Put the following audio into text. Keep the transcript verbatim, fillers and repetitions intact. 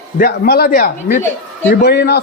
द्या मला द्या. मी ही बहीण.